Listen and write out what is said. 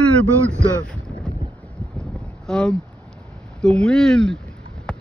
To build stuff. The wind.